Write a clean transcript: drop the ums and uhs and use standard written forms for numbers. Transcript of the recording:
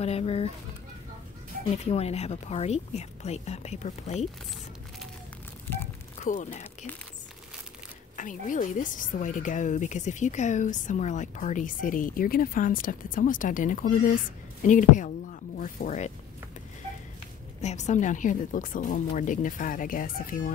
Whatever. And if you wanted to have a party, we have paper plates, cool napkins. I mean, really, this is the way to go, because if you go somewhere like Party City, you're going to find stuff that's almost identical to this, and you're going to pay a lot more for it. They have some down here that looks a little more dignified, I guess, if you want.